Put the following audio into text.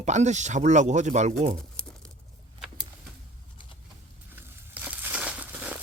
반드시 잡으려고 하지 말고.